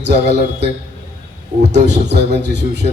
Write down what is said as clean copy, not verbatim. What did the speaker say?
जागा लढते, उद्धव साहेबांची शिवसेना.